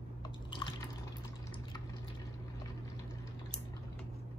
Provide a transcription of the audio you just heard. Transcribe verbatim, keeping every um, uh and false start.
(no speech)